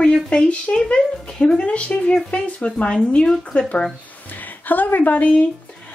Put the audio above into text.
For your face shaving? Okay, we're gonna shave your face with my new clipper. Hello everybody.